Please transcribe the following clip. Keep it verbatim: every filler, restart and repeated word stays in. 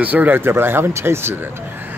Dessert out there, but I haven't tasted it.